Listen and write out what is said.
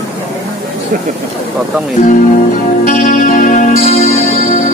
Potong ya.